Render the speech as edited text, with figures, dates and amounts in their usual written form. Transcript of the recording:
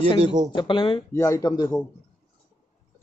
ये देखो चप्पल में ये आइटम देखो।